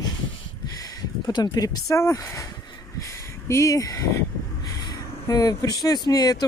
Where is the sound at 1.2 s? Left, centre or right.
Left.